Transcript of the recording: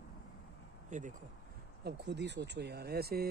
ये देखो, अब खुद ही सोचो यार, ऐसे।